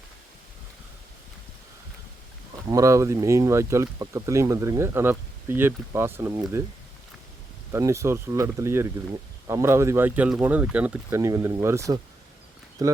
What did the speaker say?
Amaravathi main வாய்க்காலுக்கு பக்கத்துலேயும் வந்துருங்க. ஆனால் பிஏபி பாசனம் இது. தண்ணி சோர்ஸ் உள்ள இடத்துலையே இருக்குதுங்க. அமராவதி வாய்க்கால் போனால் இந்த கிணத்துக்கு தண்ணி வந்துருங்க. வருஷத்தில்.